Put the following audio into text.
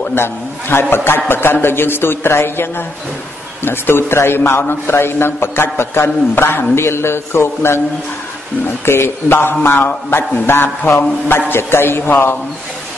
ហ្នឹងហើយ បកាច់បកិនដូចយើងស្ទូចត្រីអញ្ចឹងណា ស្ទូចត្រីមកហ្នឹង ត្រីហ្នឹងបកាច់បកិនម្រាស់នាលលើគោកហ្នឹង គេដោះមកដាច់អណ្ដាតផង ដាច់ចកីផង។